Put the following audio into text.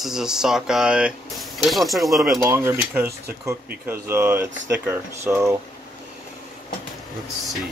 This is a sockeye. This one took a little bit longer to cook because it's thicker. So let's see.